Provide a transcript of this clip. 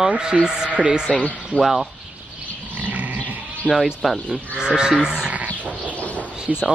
She's producing well. Now he's bunting, so she's